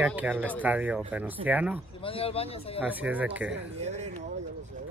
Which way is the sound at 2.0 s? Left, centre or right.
Left.